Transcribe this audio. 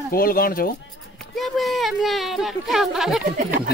कोल gown छौ?